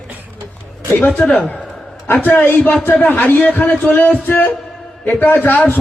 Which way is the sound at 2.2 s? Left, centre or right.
Left.